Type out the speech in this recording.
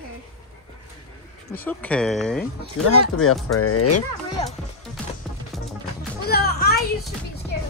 It's okay. You don't have to be afraid. Not real. Well, I used to be scared.